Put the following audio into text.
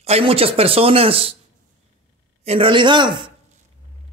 Hay muchas personas, en realidad,